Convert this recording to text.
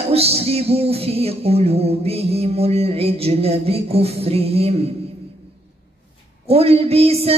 أشربوا في قلوبهم العجل بكفرهم. قل بئس.